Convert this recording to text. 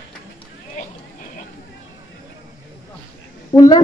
Ullas.